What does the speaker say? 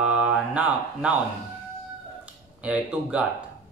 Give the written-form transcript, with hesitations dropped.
noun, yaitu God.